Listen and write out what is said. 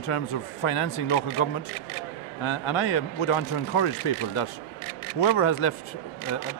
In terms of financing local government, and I would want to encourage people that whoever has left